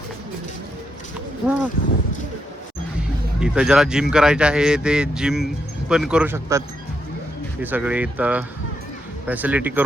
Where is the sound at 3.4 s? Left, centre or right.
Centre.